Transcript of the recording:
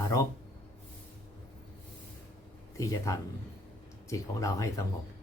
รภ ที่จะทำ จิตของเราให้สงบ